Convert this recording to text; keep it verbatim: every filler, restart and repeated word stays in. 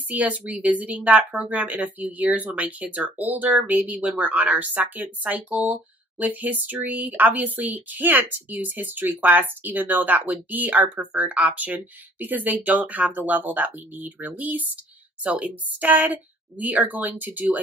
See us revisiting that program in a few years when my kids are older, maybe when we're on our second cycle with history. Obviously can't use HistoryQuest, even though that would be our preferred option because they don't have the level that we need released. So instead, we are going to do a